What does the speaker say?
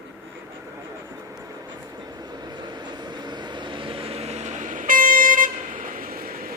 (no speech)